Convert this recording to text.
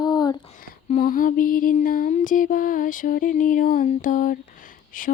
মহাবীর নাম যে বাসরে নিরন্তর।